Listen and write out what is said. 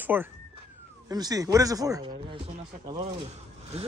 For? Let me see. What is it for? Es una secadora, güey.